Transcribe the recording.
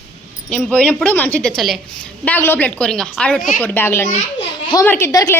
నేను పోయినప్పుడు మంచిది తెచ్చలే. బ్యాగ్ లోపల పెట్టుకోరు, ఇంకా ఆడ పెట్టుకోపోరు బ్యాగులన్నీ. హోంవర్క్ ఇద్దరికి.